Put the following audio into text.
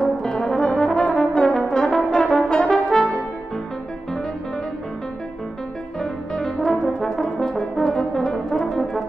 (no speech)